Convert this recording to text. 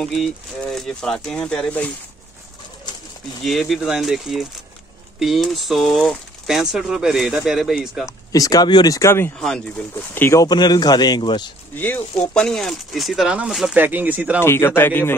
की ये फ्राकें हैं प्यारे भाई, ये भी डिजाइन देखिए, 365 रुपए रेट है प्यारे भाई इसका। इसका भी और इसका भी। हाँ जी बिल्कुल। ठीक है, ओपन करके दिखा दें एक बस। ये ओपन ही है इसी तरह ना, मतलब पैकिंग इसी तरह होती है, पैकिंग।